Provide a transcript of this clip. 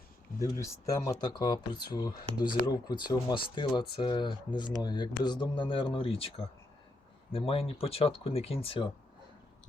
Дивлюсь, тема така про цю дозіровку цього мастила, це не знаю, як бездомна, нервно, річка. Немає ні початку, ні кінця.